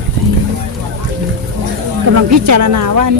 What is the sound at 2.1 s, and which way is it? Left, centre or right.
Speech, right.